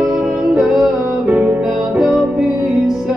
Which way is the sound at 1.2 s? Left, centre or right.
Right.